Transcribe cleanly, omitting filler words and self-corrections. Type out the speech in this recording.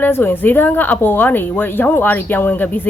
လဲဆိုရင်ဈေးတန်းကအပေါ်ကနေဝယ်ရောင်းလို့အားတွေပြန်ဝင်ခဲ့ပြီး။